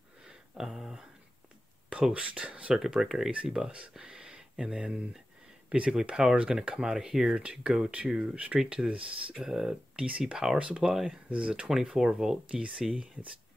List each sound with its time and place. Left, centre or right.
0.2 s a sound: centre
1.9 s speech: centre
2.7 s speech: centre
9.4 s speech: centre
10.0 s speech: right
10.3 s speech: centre